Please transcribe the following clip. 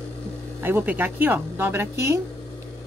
Aí, eu vou pegar aqui, ó, dobra aqui.